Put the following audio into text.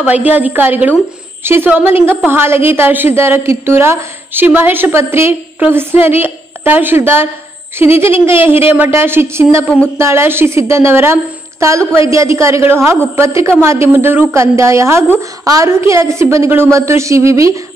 ವೈದ್ಯಾಧಿಕಾರಿಗಳು ಶ್ರೀ ಸೋಮಲಿಂಗಪ್ಪ ಹಾಲಗಿ, ತಹಶೀಲ್ದಾರ್ ಕಿತ್ತೂರ, ಶ್ರೀ ಮಹೇಶ ಪತ್ರಿ, ಪ್ರೊಫೆಷನರಿ ತಹಶೀಲ್ದಾರ್ ಶ್ರೀ ನಿಜಲಿಂಗಯ್ಯ ಹಿರೇಮಠ, ಶ್ರೀ ಚಿನ್ನಪ್ಪ ಮುತ್ನಾಳ, ಶ್ರೀ ಸಿದ್ದಣ್ಣವರ ತಾಲೂಕು ವೈದ್ಯಾಧಿಕಾರಿಗಳು ಹಾಗೂ ಪತ್ರಿಕಾ ಮಾಧ್ಯಮದವರು, ಕಂದಾಯ ಹಾಗೂ ಆರೋಗ್ಯ ಇಲಾಖೆ ಸಿಬ್ಬಂದಿಗಳು ಮತ್ತು ಶ್ರೀ ವಿವಿ.